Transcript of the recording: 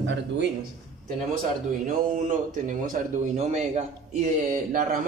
Arduinos. Tenemos Arduino 1, tenemos Arduino Mega y de la rama.